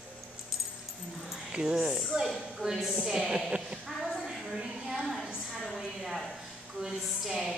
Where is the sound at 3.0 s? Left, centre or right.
Centre.